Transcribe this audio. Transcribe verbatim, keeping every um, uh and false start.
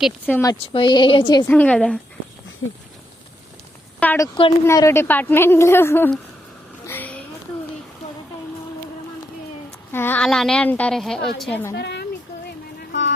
Kits మర్చిపోయి ఏయో చేసాం కదా. అడుక్కుంటున్నారు డిపార్ట్మెంట్లు. ఆ, అలానే అంటారు హే, వచ్చేయమని.